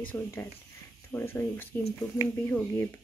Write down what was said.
So that थोड़ा सा उसकी इम्प्रूवमेंट भी होगी।